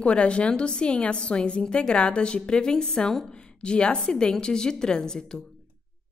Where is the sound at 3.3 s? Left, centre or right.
Left.